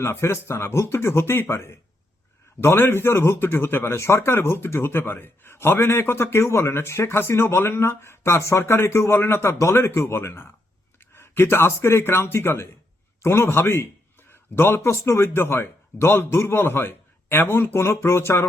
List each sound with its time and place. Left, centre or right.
0.0 s speech: left